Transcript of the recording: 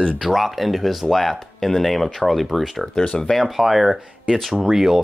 Is dropped into his lap in the name of Charlie Brewster. There's a vampire, it's real.